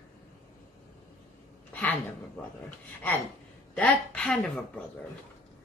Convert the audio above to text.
Pandava brother. And that Pandava brother